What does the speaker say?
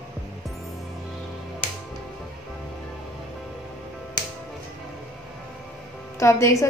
तो आप देख सकते।